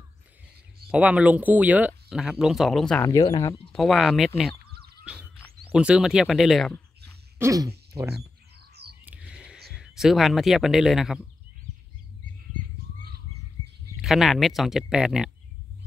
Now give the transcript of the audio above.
เพราะว่ามันลงคู่เยอะนะครับ ลง2ลง3เยอะนะครับ เพราะว่าเม็ดเนี่ย คุณซื้อมาเทียบกันได้เลยครับ โทษนะครับ ซื้อพันธุ์มาเทียบกันได้เลยนะครับ ขนาดเม็ด278เนี่ย